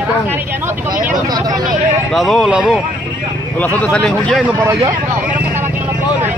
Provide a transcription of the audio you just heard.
Las dos, las dos. Las otras salen huyendo para allá.